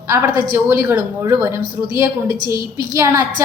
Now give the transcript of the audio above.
അവിടുത്തെ ജോലികൾ മുഴുവനും ശ്രുതിയെ കൊണ്ട് ചെയ്യിപ്പിക്കുകയാണ് അച്ഛൻ.